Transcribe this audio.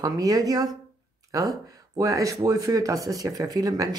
Familie, ja, wo ihr euch wohlfühlt. Das ist ja für viele Menschen.